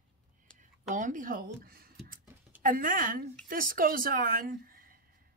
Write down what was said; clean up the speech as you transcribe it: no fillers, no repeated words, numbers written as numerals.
Lo and behold. And then this goes on.